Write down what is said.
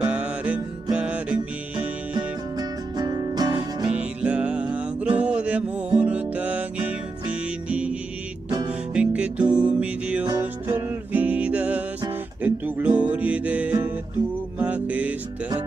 Para entrar en mí. Milagro de amor tan infinito en que tú, mi Dios, te olvidas de tu gloria y de tu majestad.